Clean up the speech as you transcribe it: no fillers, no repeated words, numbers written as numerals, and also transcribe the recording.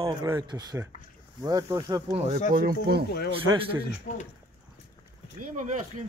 Gledajte sve. Gledaj, to je sve puno, je podrum puno. Sve stigne. Imam ja s kim.